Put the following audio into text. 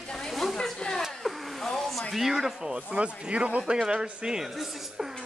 Look at that! Oh my It's beautiful. It's the most beautiful thing I've ever seen.